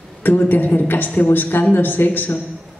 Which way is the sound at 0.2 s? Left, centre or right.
Left.